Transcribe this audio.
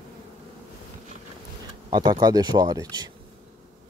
Atacat de șoareci.